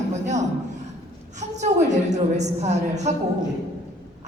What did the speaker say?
건요. 한쪽을 예를 들어 웰스파를 하고.